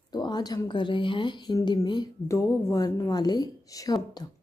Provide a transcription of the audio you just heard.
तो आज हम कर रहे हैं हिंदी में दो वर्ण वाले शब्द।